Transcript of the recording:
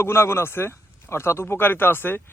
গুণাগুণ আছে, অর্থাৎ উপকারিতা আছে।